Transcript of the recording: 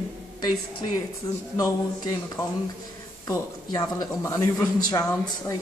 Basically, it's a normal game of Pong, but you have a little man who runs round.